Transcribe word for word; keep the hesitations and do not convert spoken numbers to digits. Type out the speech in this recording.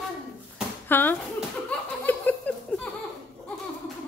Huh?